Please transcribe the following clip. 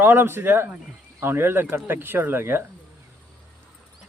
Problems ಇದೆ. ಅವ್ನು ಹೇಳ್ದಂಗೆ ಕರೆಕ್ಟಾಗಿ, ಕಿಶೋರ್ ಹೇಳ್ದಂಗೆ.